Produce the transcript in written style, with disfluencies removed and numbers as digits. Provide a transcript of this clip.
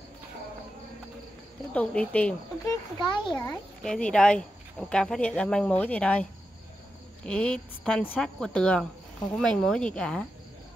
Tiếp tục đi tìm. Cái gì đây? Ông Ca phát hiện ra manh mối gì đây? Cái thân sắt của tường, không có manh mối gì cả.